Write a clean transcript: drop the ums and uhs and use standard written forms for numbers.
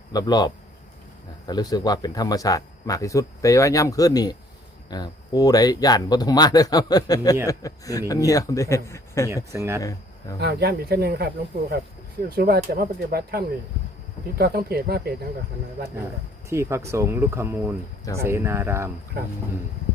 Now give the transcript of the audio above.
รอบๆก็รู้สึกว่าเป็นธรรมชาติมากที่สุด แต่ว่าย่ำคืนนี่ผู้ใดย่านบ่ต้องมาเด้อครับ เงียบที่นี่ อันเงียบเด้ เงียบสงัด อ้าวย้ำอีกทีหนึงครับหลวงปู่ครับสุว่าจะมาปฏิบัติธรรมนี่ติดต่อต้องเพจมาเพจหยังก่อนครับวัดหยังก่อน ที่พักสงฆ์ลุกขมูล ครับ เสนาราม ครับ อืม